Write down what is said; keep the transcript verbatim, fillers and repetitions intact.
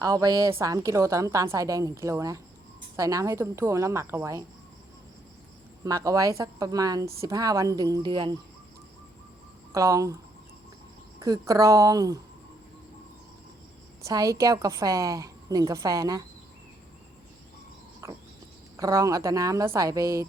เอาไปสามกิโลต่อน้ำตาลทรายแดงหนึ่งกิโลนะ ใส่น้ำให้ท่วมๆแล้วหมักเอาไว้ หมักเอาไว้สักประมาณสิบห้าวันหนึ่งเดือน กรอง คือกรอง ใช้แก้วกาแฟหนึ่งกาแฟนะ กรองเอาแต่น้ำแล้วใส่ไป